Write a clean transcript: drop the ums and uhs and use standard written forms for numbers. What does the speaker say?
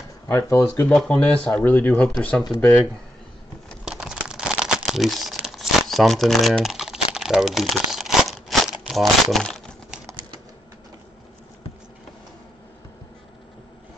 All right, fellas, good luck on this. I really do hope there's something big. At least something, man. That would be just awesome.